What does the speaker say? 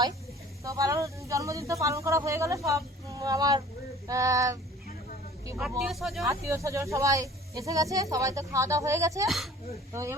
তো পালন জন্মদিন তো পালন করা হয়ে গেল। সব আমার কি বলবো, আত্মীয় স্বজন সবাই এসে গেছে, সবাই তো খাওয়া দাওয়া হয়ে গেছে। তো।